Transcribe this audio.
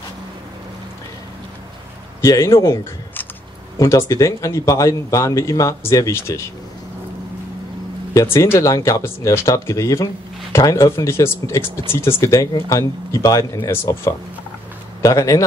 Die Erinnerung und das Gedenken an die beiden waren mir immer sehr wichtig. Jahrzehntelang gab es in der Stadt Greven kein öffentliches und explizites Gedenken an die beiden NS-Opfer. Daran ändert